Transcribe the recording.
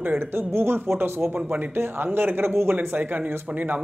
எடுத்து Google photos open பண்ணிட்டு அங்கே இருக்கிற Google lens icon use பண்ணி நாம